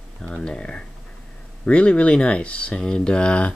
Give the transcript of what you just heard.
On there. Really, really nice. And